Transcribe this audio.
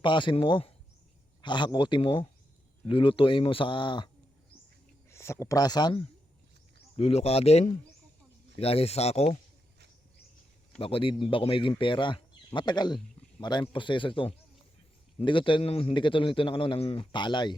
Pasin mo, hahakutin mo, lulutuin mo sa kuprasan, lulukadin, ilagay sa sako, bago magiging pera. Matagal, maraming proseso ito. Hindi ko tulad nito ng palay.